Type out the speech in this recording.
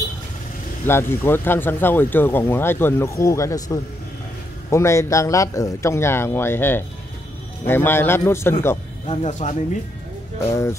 Là chỉ có thang sáng sau để chờ khoảng 2 tuần nó khô cái là sơn. Hôm nay đang lát ở trong nhà ngoài hè. Ngày mai lát nốt sân cổng. Làm nhà xoàn này mít.